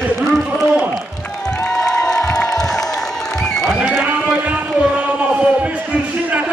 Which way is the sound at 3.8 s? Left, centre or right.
Right.